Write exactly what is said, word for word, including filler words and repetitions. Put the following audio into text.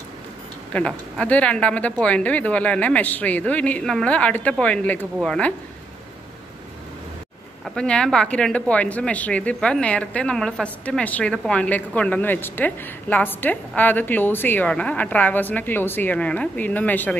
കണ്ടോ, അത് രണ്ടാമത്തെ പോയിന്റും ഇതുപോലെ തന്നെ മെഷർ ചെയ്തു. ഇനി നമ്മൾ അടുത്ത പോയിന്റിലേക്ക് പോവാണ്. അപ്പം ഞാൻ ബാക്കി രണ്ട് പോയിന്റ്സും മെഷർ ചെയ്ത് ഇപ്പം നേരത്തെ നമ്മൾ ഫസ്റ്റ് മെഷർ ചെയ്ത പോയിന്റിലേക്ക് കൊണ്ടുവന്ന് വെച്ചിട്ട് ലാസ്റ്റ് അത് ക്ലോസ് ചെയ്യുവാണ്. ആ ട്രാവേഴ്സിനെ ക്ലോസ് ചെയ്യണതാണ്. വീണ്ടും മെഷർ.